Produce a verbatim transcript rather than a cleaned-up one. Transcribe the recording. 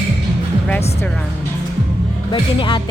Restaurant. Birthday ni ate.